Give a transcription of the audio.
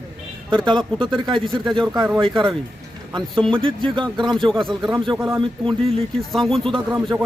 तर त्याला कुठंतरी कायदेशीर त्याच्यावर कारवाई करावी. आणि संबंधित जे ग्रामसेवक असेल, ग्रामसेवकाला आम्ही तोंडी लेखी सांगून सुद्धा ग्रामसेवक.